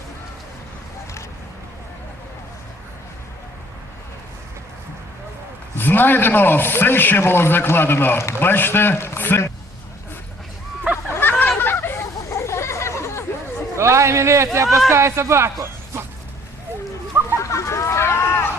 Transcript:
Знайдено все, що було закладено. Бачите, це. Стой, милиция, пускай собаку!